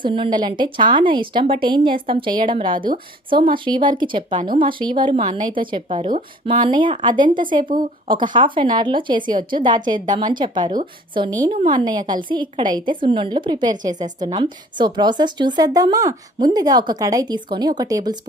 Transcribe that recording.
సున్నుండలంటే చాలా ఇష్టం, బట్ ఏం చేస్తాం, చేయడం రాదు. సో మా శ్రీవారికి చెప్పాను, మా శ్రీవారు మా అన్నయ్యతో చెప్పారు. మా అన్నయ్య అదెంతసేపు ఒక హాఫ్ అన్ అవర్లో చేసేయచ్చు, దాచేద్దామని చెప్పారు. సో నేను మా అన్నయ్య కలిసి ఇక్కడైతే సున్నుండలు ప్రిపేర్ చేసేస్తున్నాం. సో ప్రాసెస్ చూసేద్దామా? ముందుగా ఒక కడాయి తీసుకొని ఒక టేబుల్ స్పూన్